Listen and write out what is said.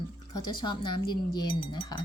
เขาจะชอบน้ำเย็นๆนะคะ